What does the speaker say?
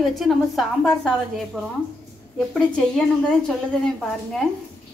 வச்சு நம்ம சாம்பார் சாதம் செய்ய போகிறோம். எப்படி செய்யணுங்கிறத சொல்லுதுன்னு பாருங்கள்.